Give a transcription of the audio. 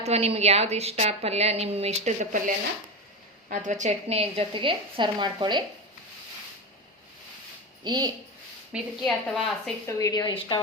ಅಥವಾ ನಿಮ್ಗೆ ಯಾವ್ದು ಇಷ್ಟ ಪಲ್ಯ, ನಿಮ್ಮ ಇಷ್ಟದ ಪಲ್ಯನ ಅಥವಾ ಚಟ್ನಿ ಜೊತೆಗೆ ಸರ್ವ್ ಮಾಡ್ಕೊಳ್ಳಿ. ಈ ಮಿದುಕಿ ಅಥವಾ ಹಸಿಟ್ಟು ವಿಡಿಯೋ ಇಷ್ಟ.